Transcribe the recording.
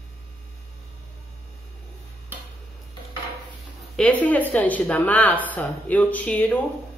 Esse restante da massa, eu tiro.